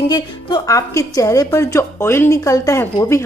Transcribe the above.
तो आपके चेहरे पर जो ऑयल निकलता है वो भी।